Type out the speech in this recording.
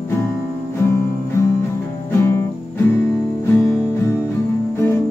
(no speech)